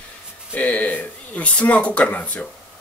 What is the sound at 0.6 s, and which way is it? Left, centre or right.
Speech, left.